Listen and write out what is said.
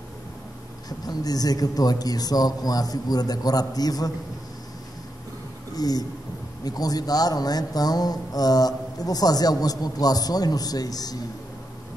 Para não dizer que eu estou aqui só com a figura decorativa, e me convidaram, né? Então, eu vou fazer algumas pontuações, não sei se